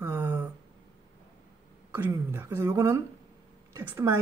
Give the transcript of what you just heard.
그림입니다. 그래서 요거는 텍스트.